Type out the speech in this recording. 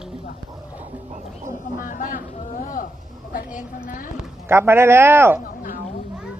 เข้ามาบ้าง เออกันเองทั้งนั้น กลับมาได้แล้ว เหงาเหงา